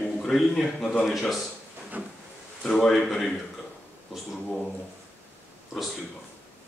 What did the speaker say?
В Україні на даний час триває перевірка по службовому розслідуванню.